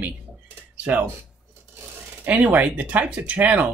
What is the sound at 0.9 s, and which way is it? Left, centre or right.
Speech, right.